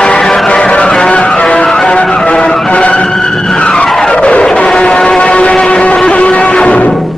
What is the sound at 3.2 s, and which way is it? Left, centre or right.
Vehicle, left.